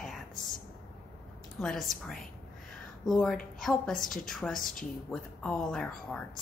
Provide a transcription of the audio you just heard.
Paths. Let us pray. Lord, help us to trust you with all our hearts.